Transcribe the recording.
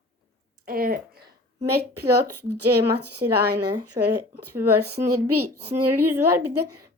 McPilot C maskesiyle aynı. Şöyle tipi böyle sinirli bir sinirli yüzü var. Bir de.